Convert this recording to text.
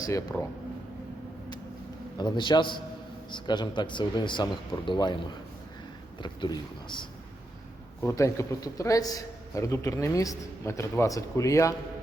Pro. На даний час, скажімо так, це один із самих продаваємих тракторів у нас. Коротенько про тракторець, редукторний міст, 1,20 м колія.